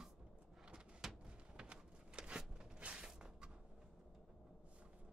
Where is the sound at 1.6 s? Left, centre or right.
Centre.